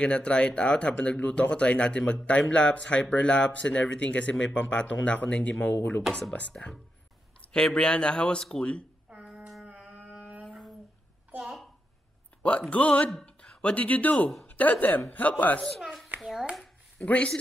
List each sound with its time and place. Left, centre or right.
0.0 s speech: left
6.5 s a man's voice: left
7.4 s speech: centre
9.7 s a sound: right
12.4 s a woman's voice: left
15.8 s a sound: centre
16.2 s hands: centre
17.0 s speech: left